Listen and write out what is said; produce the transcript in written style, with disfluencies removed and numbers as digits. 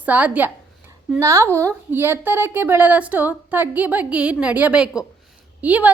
ಸಾಧ್ಯ. ನಾವು ಎತ್ತರಕ್ಕೆ ಬೆಳೆದಷ್ಟು ತಗ್ಗಿ ಬಗ್ಗಿ ನಡೆಯಬೇಕು. ಈ.